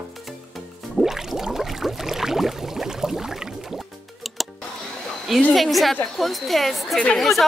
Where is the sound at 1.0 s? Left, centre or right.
Centre.